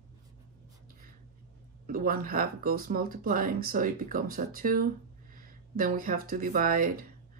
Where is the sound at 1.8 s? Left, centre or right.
Right.